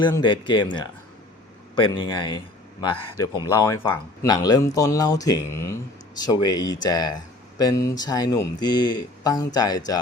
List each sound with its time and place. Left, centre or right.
0.0 s speech: centre